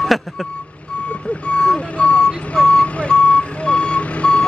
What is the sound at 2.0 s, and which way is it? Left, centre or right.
Vehicle, left.